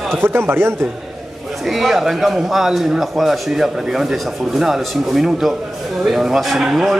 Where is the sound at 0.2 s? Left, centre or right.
Right.